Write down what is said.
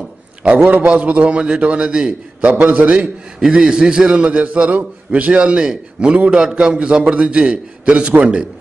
అఘోర పాశుపత హోమం చేయటం అనేది తప్పనిసరి. ఇది శ్రీశైలంలో చేస్తారు. విషయాల్ని mulugu.comకి సంప్రదించి తెలుసుకోండి.